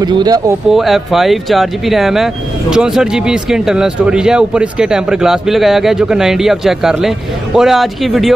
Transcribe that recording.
मौजूद है। Oppo F5 4 GB RAM है, 64 GB इसकी इंटरनल स्टोरेज है। ऊपर इसके टेम्पर ग्लास भी लगाया गया है जो कि 90 आप चेक कर लें। और आज की वीडियो।